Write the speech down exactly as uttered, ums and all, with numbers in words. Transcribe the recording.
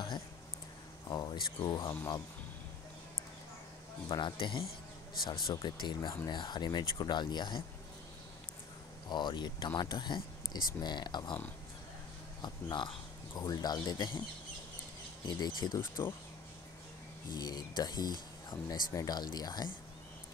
है और इसको हम अब बनाते हैं। सरसों के तेल में हमने हरी मिर्च को डाल दिया है और ये टमाटर है, इसमें अब हम अपना घोल डाल देते हैं। ये देखिए दोस्तों, ये दही हमने इसमें डाल दिया है।